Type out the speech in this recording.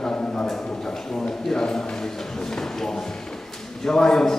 Radny Marek Luka, członek i radny Andrzej Zakrzewski, członek. Działają.